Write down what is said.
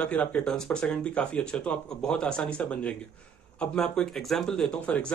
फिर आपके turns per second भी काफी अच्छे हैं, तो आप बहुत आसानी से बन जाएंगे। अब मैं आपको एक एग्जाम्पल देता हूँ। फॉर